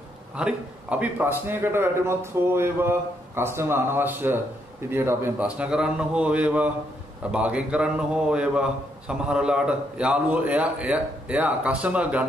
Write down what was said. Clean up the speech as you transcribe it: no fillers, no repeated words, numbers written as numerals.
හරි. අපි ප්‍රශ්නයකට වැටුනොත් හෝ වේවා, කස්ටමර් අනවශ්‍ය විදියට අපෙන් ප්‍රශ්න කරන්න හෝ වේවා, බාගෙන් කරන්න හෝ වේවා, සමහර වෙලාවට යාළුවෝ එයා කස්ටමර් ගන්න.